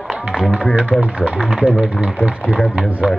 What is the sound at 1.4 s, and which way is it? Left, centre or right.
Speech, centre.